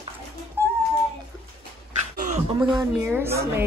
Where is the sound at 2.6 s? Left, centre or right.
Centre.